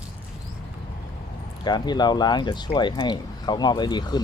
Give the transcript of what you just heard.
การที่เราล้างจะช่วยให้เขางอกได้ดีขึ้น